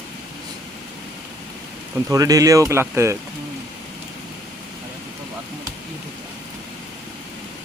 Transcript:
पण थोडे ढिले होक लागतात. अरे, तुका आतमध्ये होता.